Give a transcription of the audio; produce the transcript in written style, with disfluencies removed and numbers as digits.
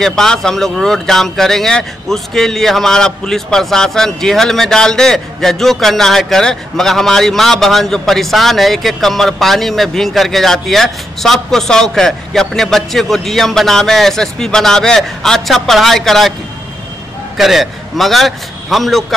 के पास हम लोग रोड जाम करेंगे। उसके लिए हमारा पुलिस प्रशासन जेल में डाल दे या जो करना है करे, मगर हमारी माँ बहन जो परेशान है, एक एक कमर पानी में भींग करके जाती है। सबको शौक है कि अपने बच्चे को डीएम बनावे, एसएसपी बनावे, अच्छा पढ़ाई करा करे, मगर हम लोग का।